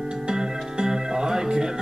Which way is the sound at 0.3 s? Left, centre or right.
Right.